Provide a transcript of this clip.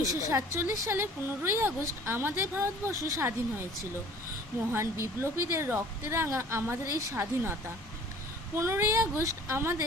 1947 সালে 15ই আগস্ট আমাদের ভারতবর্ষ স্বাধীন হয়েছিল। মহান বিপ্লবীদের রক্তে রাঙা আমাদের এই স্বাধীনতা। 15ই আগস্ট আমাদের।